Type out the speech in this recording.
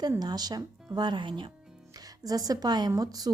Наше варення. Засипаємо цукор.